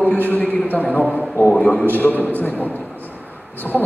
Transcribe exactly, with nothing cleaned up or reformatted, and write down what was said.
吸収できるための余裕代というのを常に持っています。そこの